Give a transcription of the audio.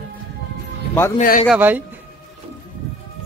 बाद में आएगा भाई।